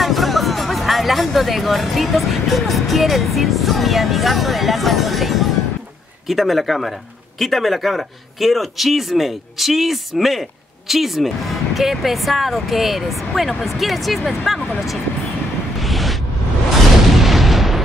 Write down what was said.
A propósito, pues, hablando de gorditos, ¿qué nos quiere decir mi amigazo del alma John David? Quítame la cámara, quítame la cámara. Quiero chisme, chisme, chisme. Qué pesado que eres. Bueno, pues, ¿quieres chismes? Vamos con los chismes.